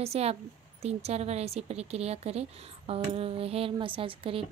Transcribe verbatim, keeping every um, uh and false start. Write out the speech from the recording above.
जैसे आप तीन चार बार ऐसी प्रक्रिया करें और हेयर मसाज करें।